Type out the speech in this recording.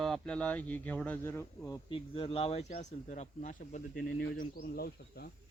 आपल्याला ही घेवडा जर पीक जर लावायचे असेल तर आपण अशा पद्धतीने नियोजन करून लावू शकता.